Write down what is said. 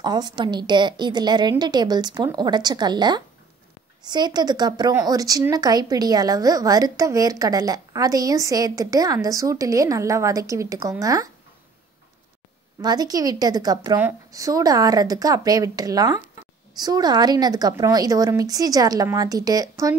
Of பண்ணிவிட்டு இதில் 2 table spoon உடச்ச கடலை சேர்த்ததுக்கப்புறம் ஒரு சின்ன கைப்பிடி அளவு வறுத்த வேர்க்கடலை அதையும் சேர்த்துட்டு அந்த சூட்டிலேயே நல்லா வதக்கி விட்டுக்கோங்க. வதக்கி விட்டதுக்கப்புறம் சூடு ஆறுறதுக்கு அப்படியே விட்டுடலாம். சூடு ஆறினதுக்கப்புறம் இதை ஒரு மிக்சி ஜாரில் மாற்றிட்டு கொஞ்சம்